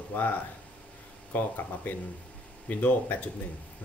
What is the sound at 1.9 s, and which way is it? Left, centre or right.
Speech, left.